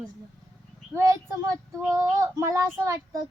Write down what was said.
वेळेचं महत्त्व मला असं वाटतं.